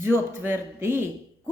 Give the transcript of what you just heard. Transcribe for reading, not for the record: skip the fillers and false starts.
Дзьоб твердий.